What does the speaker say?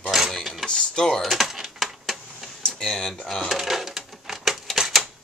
Barley in the store, and.